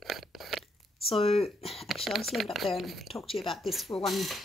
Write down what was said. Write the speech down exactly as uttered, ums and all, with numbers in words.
So actually, I'll just leave it up there and talk to you about this for one.